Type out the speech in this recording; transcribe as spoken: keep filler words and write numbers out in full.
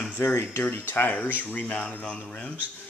Very dirty tires remounted on the rims.